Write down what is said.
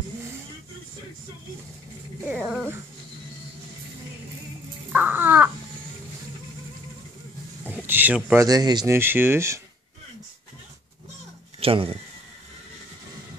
Did you show brother his new shoes? Jonathan.